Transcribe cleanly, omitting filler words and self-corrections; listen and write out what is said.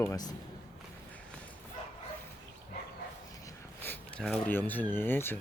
같습니다. 자, 우리 염순이 지금.